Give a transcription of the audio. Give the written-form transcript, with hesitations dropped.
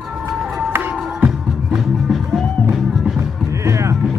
Yeah.